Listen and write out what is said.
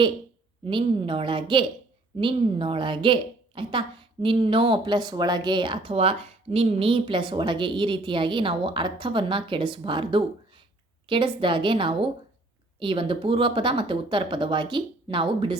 ನಿನ್ನೊಳಗೆ, ನಿನ್ನೊಳಗೆ, ಆಯಿತಾ? ನಿನ್ನೋ ಪ್ಲಸ್ ಒಳಗೆ ಅಥವಾ ನಿನ್ನೀ ಪ್ಲಸ್ ಒಳಗೆ, ಈ ರೀತಿಯಾಗಿ ನಾವು ಅರ್ಥವನ್ನು ಕೆಡಿಸಬಾರ್ದು. ಕೆಡಿಸ್ದಾಗೆ ನಾವು ಈ ಒಂದು ಪೂರ್ವ ಪದ ಮತ್ತು ಉತ್ತರ ಪದವಾಗಿ ನಾವು ಬಿಡಿಸ್.